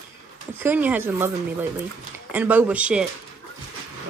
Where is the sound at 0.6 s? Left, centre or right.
Centre.